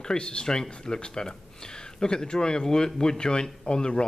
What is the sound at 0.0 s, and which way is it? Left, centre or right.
Speech, centre.